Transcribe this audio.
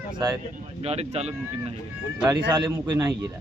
સાહેબ. ગાડી ચાલુ મૂકીને નાહી ગયા. ગાડી ચાલે મૂકી નાહી ગયેલા.